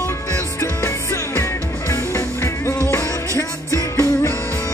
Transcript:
Distance. Oh, I can't take.